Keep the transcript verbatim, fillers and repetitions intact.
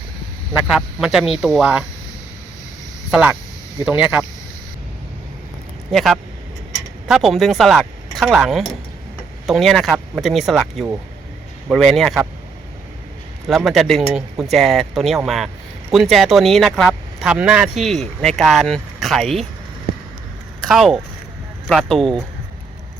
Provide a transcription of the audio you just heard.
นะครับ มันจะมีตัว สลักอยู่ตรงเนี้ยครับ เนี่ยครับ ถ้าผมดึงสลักข้างหลัง ตรงเนี้ยนะครับ มันจะมีสลักอยู่ บริเวณเนี้ยครับ แล้วมันจะดึงกุญแจตัวนี้ออกมา กุญแจตัวนี้นะครับทำหน้าที่ในการไข เข้า ประตู